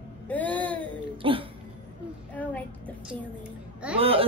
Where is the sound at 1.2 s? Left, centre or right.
Centre.